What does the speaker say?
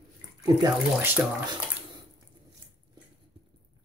Get that washed off.